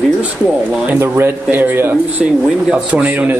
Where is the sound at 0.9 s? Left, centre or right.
Right.